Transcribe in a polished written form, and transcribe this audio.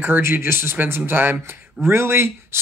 Encourage you just to spend some time really